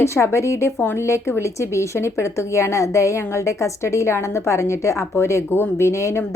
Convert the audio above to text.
ശബരിയുടെ ഫോണിലേക്ക് വിളിച്ച് ഭീഷണിപ്പെടുത്തുകയാണ്, ദയ ഞങ്ങളുടെ കസ്റ്റഡിയിലാണെന്ന് പറഞ്ഞിട്ട്. അപ്പോൾ രഘുവും വിനയനും.